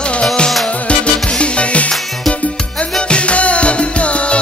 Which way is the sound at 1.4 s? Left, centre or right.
Left.